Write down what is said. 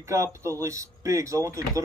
Capitalist pigs, I want to.